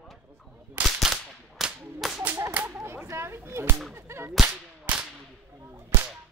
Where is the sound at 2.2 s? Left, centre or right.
Right.